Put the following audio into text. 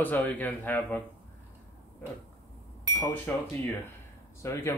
Also, you can have a cold shoulder here, so you can.